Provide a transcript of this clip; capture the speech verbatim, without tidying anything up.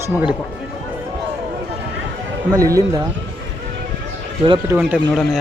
Shivamogga depot. ಆಮೇಲೆ ಇಲ್ಲಿಂದ ವೇಳಾಪಟ್ಟಿ ಒನ್ ಟೈಮ್ ನೋಡೋಣ.